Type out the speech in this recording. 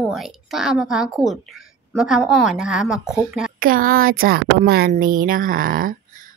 ต้องเอามะพร้าวขูด มะพร้าวอ่อนนะคะ มาคลุกนะ ก็จะประมาณนี้นะคะ